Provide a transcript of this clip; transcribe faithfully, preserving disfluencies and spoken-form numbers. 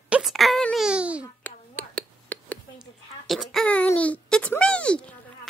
It's Ernie. It's Ernie. It's me.